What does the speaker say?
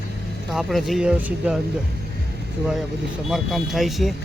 તો આપણે જઈએ હવે સીધા અંદર. જો અહીંયા બધું સમારકામ થાય છે.